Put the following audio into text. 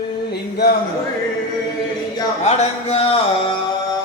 லிங்கம் அடங்கா.